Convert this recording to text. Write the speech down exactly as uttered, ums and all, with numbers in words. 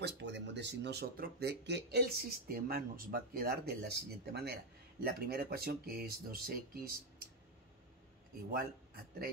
Pues podemos decir nosotros de que el sistema nos va a quedar de la siguiente manera. La primera ecuación, que es dos equis igual a tres.